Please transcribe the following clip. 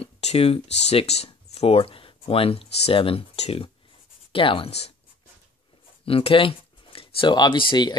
264172 gallons. Okay, so obviously,